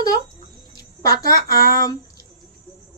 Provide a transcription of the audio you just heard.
তো পাকা আম।